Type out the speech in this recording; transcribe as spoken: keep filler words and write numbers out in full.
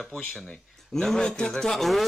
Опущенный. Давай Ну, ну ты так-то. закроешь.